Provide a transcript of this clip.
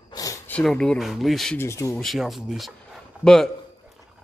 She don't do it on the leash. She just do it when she off the leash. But.